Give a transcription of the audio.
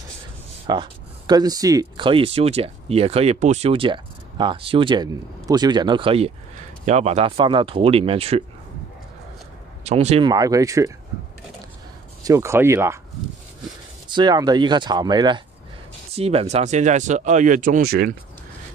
啊，根系可以修剪，也可以不修剪啊，修剪不修剪都可以。然后把它放到土里面去，重新埋回去就可以了。这样的一颗草莓呢，基本上现在是2月中旬。